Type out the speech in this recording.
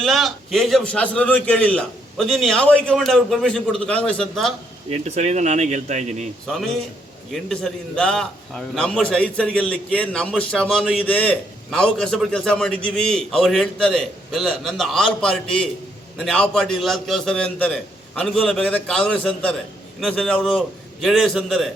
KGF ಶಾಸಕರನ್ನು ಕೇಳಿಲ್ಲ. ಮತ್ತೆ ಇನ್ನು ಯಾವ ಹೈಕಮಾಂಡ್ ಅವ್ರಿಗೆ ಪರ್ಮಿಷನ್ ಕೊಡ್ತು ಕಾಂಗ್ರೆಸ್ ಅಂತ? 8 ಸರಿಯಿಂದ ನಾನೇ ಗೆಲ್ತಾ ಇದ್ದೀನಿ. ಸ್ವಾಮಿ, 8 ಸರಿಯಿಂದ ನಮ್ಮ 5 ಸರಿ ಗೆಲ್ಲಕ್ಕೆ ನಮ್ಮ ಶ್ರಮನೂ ಇದೆ. ನಾವು ಕಷ್ಟಪಟ್ಟು ಕೆಲಸ ಮಾಡಿದ್ದೀವಿ. ಅವ್ರು ಹೇಳ್ತಾರೆ ಎಲ್ಲ ನಂದು ಆಲ್ ಪಾರ್ಟಿ, ನಾನು ಯಾವ ಪಾರ್ಟಿ ಇಲ್ಲ ಅಂತ ಕೆಲಸ ಅಂತಾರೆ. ಅನುಕೂಲ ಬೇಕಾದ್ರೆ ಕಾಂಗ್ರೆಸ್ ಅಂತಾರೆ, ಇನ್ನೊಂದ್ಸರಿ ಅವರು JDS ಅಂತಾರೆ.